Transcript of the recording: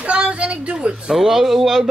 Kan het en ik doe het. Hoe oud